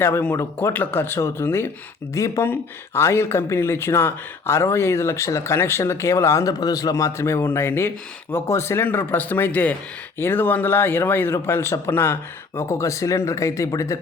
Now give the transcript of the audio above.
53 కోట్ల ఖర్చు అవుతుంది. దీపం ఆయిల్ కంపెనీలు ఇచ్చిన 65 లక్షల కనెక్షన్లు కేవలం ఆంధ్రప్రదేశ్లో మాత్రమే ఉన్నాయండి. ఒక్కో సిలిండర్ ప్రస్తుతమైతే 825 రూపాయల చొప్పున ఒక్కొక్క సిలిండర్కి అయితే ఇప్పుడైతే.